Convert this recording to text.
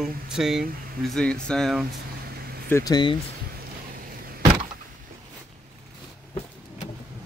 Team Resilient Sounds 15s.